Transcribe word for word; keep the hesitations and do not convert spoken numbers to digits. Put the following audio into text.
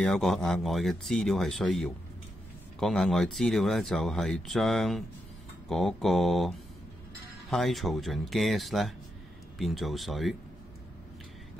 有個額外嘅資料係需要，個額外資料呢，就係將嗰個 hydrogen gas 咧變做水。